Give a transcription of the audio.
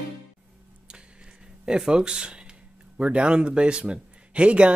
Hey folks, we're down in the basement. Hey guys!